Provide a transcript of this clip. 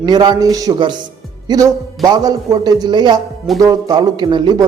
Nirani sugars. ಇದು ಬಾಗಲಕೋಟೆ ಜಿಲ್ಲೆಯ ಮುಧೋಳ್ ತಾಲೂಕಿನಲ್ಲಿ.